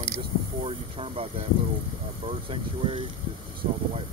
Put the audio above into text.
Just before you turn by that little bird sanctuary, you saw the white.